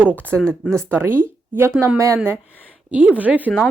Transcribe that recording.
Це не старий, як на мене, і вже фінансово.